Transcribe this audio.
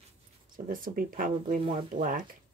So this will be probably more black.